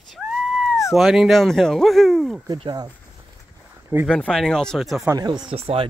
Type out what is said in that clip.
Sliding down the hill. Woohoo! Good job. We've been finding all sorts of fun hills to slide.